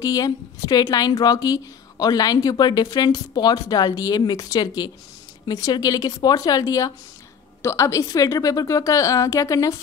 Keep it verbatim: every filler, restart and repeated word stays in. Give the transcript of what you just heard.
की है, straight line draw की और लाइन के ऊपर डिफरेंट स्पॉट्स डाल दिए मिक्सचर के, मिक्सचर के लेके स्पॉट्स डाल दिया। तो अब इस फिल्टर पेपर को क्या करना है?